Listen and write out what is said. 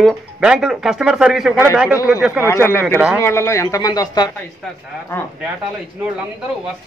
బ్యాంకులు customer service కూడా బ్యాంకులు క్లోజ్ చేసుకొని వచ్చాము మేము ఇక్కడ. వాళ్ళలో ఎంతమంది వస్తారో ఇస్తారు సార్. డేటాలో ఇచ్చిన వాళ్ళందరూ.